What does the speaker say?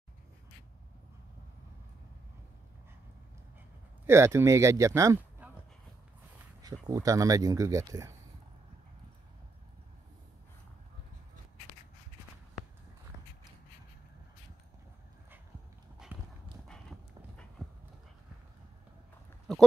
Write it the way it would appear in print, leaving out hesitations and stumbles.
Jöhetünk még egyet, nem? És akkor utána megyünk ügető. Akkor